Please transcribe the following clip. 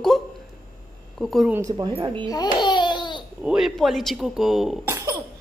Coco, cocoa room से बाहर आ गई है। ओए पॉलिची कोको।